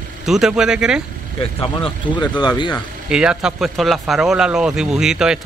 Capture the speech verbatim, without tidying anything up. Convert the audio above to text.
¿Tú te puedes creer? Que estamos en octubre todavía. Y ya estás puesto en la farola, los dibujitos estos.